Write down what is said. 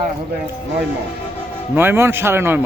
হবে 9 মণ। 9 মণ, 9.5 মণ।